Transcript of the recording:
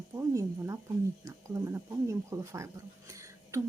Наповнюємо, вона помітна, коли ми наповнюємо холофайбером. Тому